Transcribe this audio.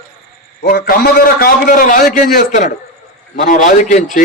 ఒక కమ్మదొర కాపుదొర రాజకీయం చేస్తున్నాడు. మనం రాజకీయం.